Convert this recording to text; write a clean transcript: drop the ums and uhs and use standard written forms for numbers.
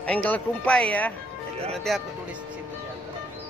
Angle Kumpai ya. Itu nanti aku tulis di situ.